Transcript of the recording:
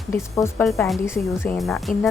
Disposable panties use ചെയ്യുന്ന.